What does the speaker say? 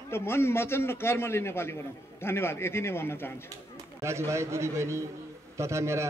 त मन, वचन र कर्मले नेपाली बनाऊ। धन्यवाद, यति नै भन्न चाहन्छु। दाजुभाइ दिदीबहिनी तथा मेरा।